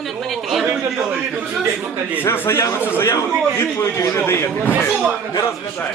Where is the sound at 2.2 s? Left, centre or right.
Left.